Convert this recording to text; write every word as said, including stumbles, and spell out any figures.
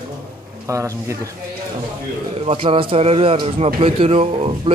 Það er það sem gildir. Vallaraðstæður erfiðar, svona blautur og